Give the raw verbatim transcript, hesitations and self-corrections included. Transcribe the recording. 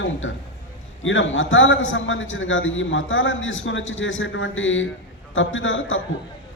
ఉంటారు. ఈడ మతాలకు సంబంధించింది కాదు. ఈ మతాలను తీసుకొని వచ్చి చేసేటువంటి తప్పిదాలు తప్పు.